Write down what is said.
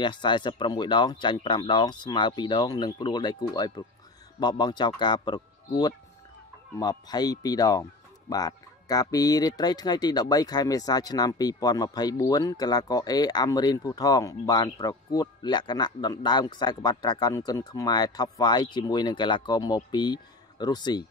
ះ46ដង ចាញ់5ដង ស្មើ2ដង និងផ្ដួលដៃគូឲ្យបោះបង់ចោលការប្រកួត22ដង។ បាទ កាលពីរាត្រីថ្ងៃទី13ខែមេសាឆ្នាំ2024 កីឡាករអេអាមរីនភូថងបានប្រកួតលក្ខណៈដណ្ដើមខ្សែក្រវ៉ាត់ត្រាកនគុនខ្មែរ Top 5 ជាមួយនឹងកីឡាករមកពីរុស្ស៊ី។